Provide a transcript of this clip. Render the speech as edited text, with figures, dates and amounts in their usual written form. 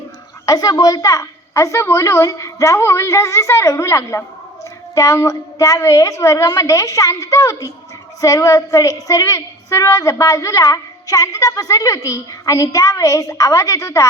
असं बोलून राहुल ढसढसा रडू लागला. त्यावेळेस वर्गामध्ये शांतता होती. सर्वकडे सर्व बाजूला शांतता पसरली होती आणि त्यावेळेस आवाज येत होता.